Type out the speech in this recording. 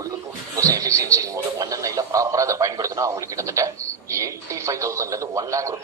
எஃபிஷியன்சிங்கும் போது மண்ணெண்ணெயில ப்ராப்பரா அதை பயன்படுத்தினா அவங்களுக்கு கிட்டத்தட்ட 85,000ல இருந்து 1 lakh.